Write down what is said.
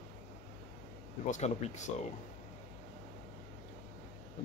It was kind of weak, so.